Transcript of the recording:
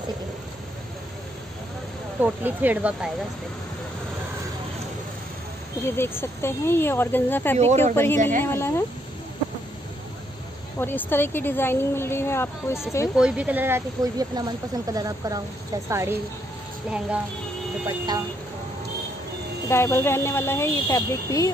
Totally thread work आएगा इस पर। ये देख सकते हैं, ये ऑर्गेन्जा फैब्रिक के ऊपर ही मिलने वाला है और इस तरह की डिजाइनिंग मिल रही है आपको इस पे। कोई भी कलर आती, कोई भी अपना मनपसंद कलर आप कराओ, चाहे साड़ी, लहंगा, दुपट्टा। डायबल रहने वाला है ये फैब्रिक भी।